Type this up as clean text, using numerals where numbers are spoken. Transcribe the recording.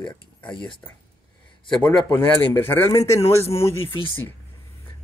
De aquí, ahí está. Se vuelve a poner a la inversa. Realmente no es muy difícil.